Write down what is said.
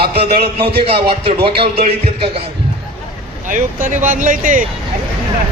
आता दळत नव्हते का? वाटतं डोक्यावर दळीत येत का काय? आयुक्ताने बांधलंय ते.